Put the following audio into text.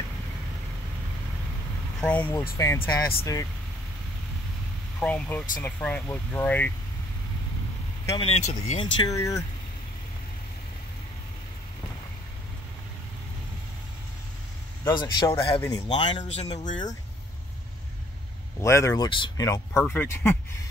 Chrome looks fantastic. Chrome hooks in the front look great. Coming into the interior, doesn't show to have any liners in the rear. Leather looks, you know, perfect.